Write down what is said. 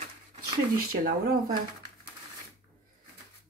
3 liście laurowe.